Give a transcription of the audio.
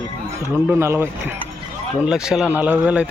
2.40, 2,40,000 అయితే.